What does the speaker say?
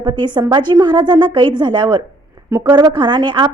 छत्रपती संभाजी महाराजांना कैद झाल्यावर मुकर्रब खानाने.